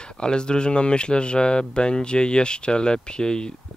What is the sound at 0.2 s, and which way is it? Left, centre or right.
Speech, left.